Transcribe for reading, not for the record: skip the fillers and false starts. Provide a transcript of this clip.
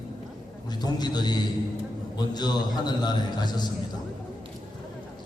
우리 동지들이 먼저 하늘나라에 가셨습니다.